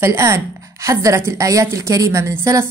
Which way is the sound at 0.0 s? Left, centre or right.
Right.